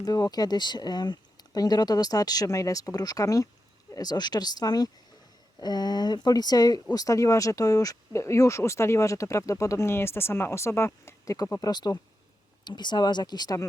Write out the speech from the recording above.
Było kiedyś, pani Dorota dostała 3 maile z pogróżkami, z oszczerstwami. Policja ustaliła, że to już ustaliła, że to prawdopodobnie jest ta sama osoba, tylko po prostu pisała z jakichś tam